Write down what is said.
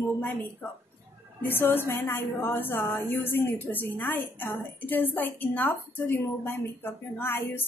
Remove my makeup. This was when I was using Neutrogena. It is like enough to remove my makeup, you know. I used